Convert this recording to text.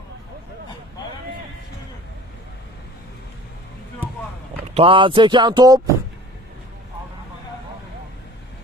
Orta seken top.